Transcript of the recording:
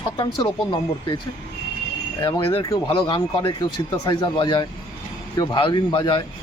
শতাংশের ওপর নম্বর পেয়েছে এবং এদের কেউ ভালো গান করে, কেউ সিনথেসাইজার বাজায়, কেউ ভায়োলিন বাজায়।